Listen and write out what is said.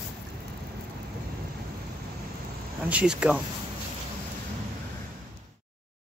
And she's gone.